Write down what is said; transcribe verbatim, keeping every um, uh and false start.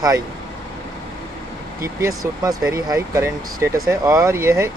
High, T P S soot mass very high current status है। और ये है।